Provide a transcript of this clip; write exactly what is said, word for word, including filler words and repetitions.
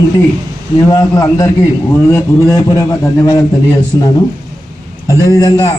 Committee నిర్వాహకులు అందరికీ హృదయ హృదయపూర్వక ధన్యవాదాలు తెలియజేస్తున్నాను. అదేవిధంగా.